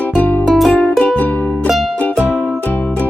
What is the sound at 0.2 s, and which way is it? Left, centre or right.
Music, left.